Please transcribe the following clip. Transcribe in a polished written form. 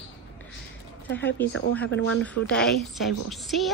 So I hope you all having a wonderful day. So we'll see you.